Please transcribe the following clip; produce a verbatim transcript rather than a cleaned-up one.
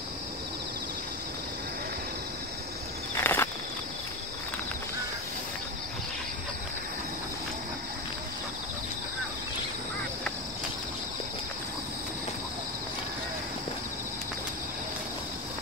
(no speech)